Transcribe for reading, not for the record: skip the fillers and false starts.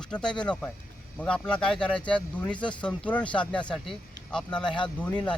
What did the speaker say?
उष्णता बी नको आहे. मग आपल्याला काय करायचं आहे, दोन्हीचं संतुलन साधण्यासाठी आपणाला ह्या दोन्ही.